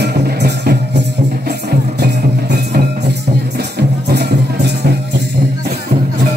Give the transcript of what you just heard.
(no speech)